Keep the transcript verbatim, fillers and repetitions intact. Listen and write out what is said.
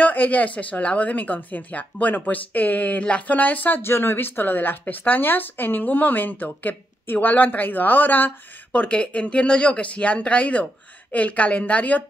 Ella es eso, la voz de mi conciencia. Bueno, pues eh, la zona esa yo no he visto lo de las pestañas en ningún momento, que igual lo han traído ahora, porque entiendo yo que si han traído el calendario.